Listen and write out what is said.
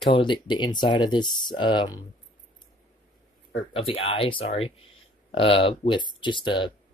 Color the inside of this, or of the eye, sorry, with just a